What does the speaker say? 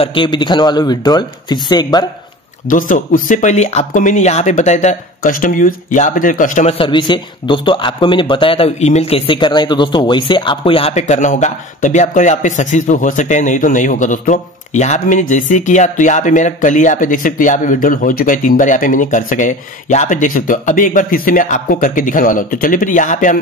करके भी दिखाने वाला हूँ विड्रॉल फिर से एक बार। दोस्तों उससे पहले आपको मैंने यहाँ पे बताया था कस्टम यूज, यहाँ पे जो कस्टमर सर्विस है दोस्तों, आपको मैंने बताया था ईमेल कैसे करना है। तो दोस्तों वैसे आपको यहाँ पे करना होगा, तभी आपका यहाँ पे सक्सेसफुल हो सकता है, नहीं तो नहीं होगा। दोस्तों यहाँ पे मैंने जैसे किया तो यहाँ पे मेरा कल ही यहाँ पे देख सकते हो यहाँ पे विड्रॉल हो चुका है, 3 बार यहाँ पे मैंने कर सका है, यहाँ पे देख सकते हो। अभी एक बार फिर से मैं आपको करके दिखाने वाला हूँ। तो चलिए फिर यहाँ पे हम।